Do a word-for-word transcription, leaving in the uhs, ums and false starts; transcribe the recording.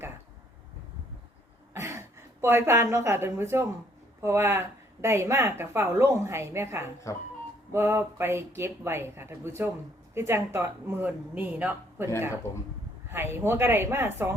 กะ ปล่อยผ่านเนาะค่ะท่านผู้ชม เพราะว่าได้มากกับเฝ้าลงให้แม่ค่ะ ครับ บ่ไปเก็บไว้ค่ะท่านผู้ชม คือจังตอนมื้อนี้เนาะเพิ่น แม่น ก็ ครับผม ให้หัวกระไดมาสอง